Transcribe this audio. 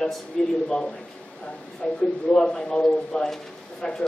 That's really the bottleneck. If I could blow up my models by a factor